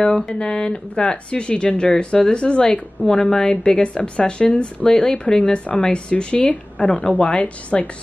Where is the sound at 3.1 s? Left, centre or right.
Centre.